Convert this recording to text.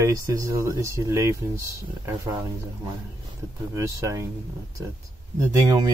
Is je levenservaring, zeg maar. Het bewustzijn, de dingen om je.